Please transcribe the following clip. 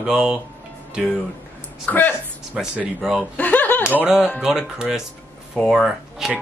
Dude. Crisp. It's my city, bro. Go to Crisp for chicken.